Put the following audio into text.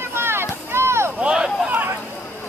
Let's go!